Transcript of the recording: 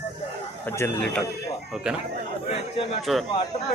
18 లీటర్లు. ఓకేనా? చూడండి.